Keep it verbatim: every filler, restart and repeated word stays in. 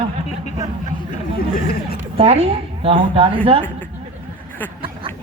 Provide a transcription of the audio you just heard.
તારી? તો હું તારી છે.